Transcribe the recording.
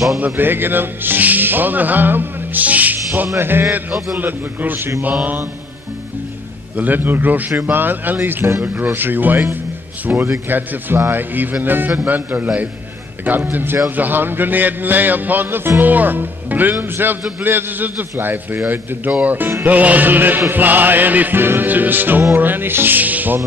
On the bacon and on the ham, on the head of the little grocery man. The little grocery man and his little grocery wife swore they'd catch a fly, even if it meant their life. They got themselves a hand grenade and lay upon the floor, and blew themselves to blazes as the fly flew out the door. There was a little fly and he flew into the store, and he upon